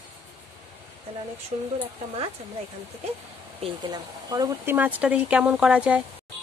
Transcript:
তাহলে অনেক সুন্দর একটা মাছ আমরা এখান থেকে পেয়ে গেলাম। পরবর্তী মাছটা দেখি কেমন করা যায়।